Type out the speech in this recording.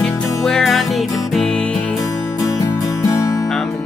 Get to where I need to be. I'm in.